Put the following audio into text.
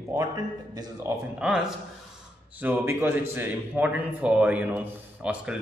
Important, this is often asked, so because it's important for, you know,